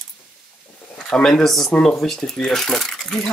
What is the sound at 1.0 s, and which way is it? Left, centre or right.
A child's voice, centre.